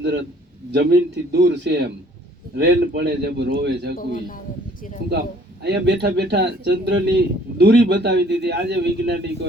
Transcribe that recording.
ચંદ્ર જમીનથી દૂર છે એમ. રેન પડે જબ રોવે જગવી. શું કામ? અહીંયા બેઠા બેઠા ચંદ્રની દૂરી બતાવી દીધી. આજે વૈજ્ઞાનિકો.